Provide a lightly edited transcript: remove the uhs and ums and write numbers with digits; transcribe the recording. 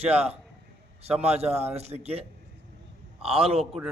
ಸಮಾಜ ನಡೆಸಲಿಕ್ಕೆ ಹಾಲು ಒಕ್ಕೂಟ.